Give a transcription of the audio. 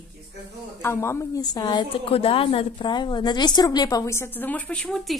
А мама не знает, куда она отправила. На 200 рублей повысит. Ты думаешь, почему ты?